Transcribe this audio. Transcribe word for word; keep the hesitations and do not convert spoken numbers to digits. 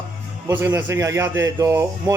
Bożego Narodzenia jadę do mojej.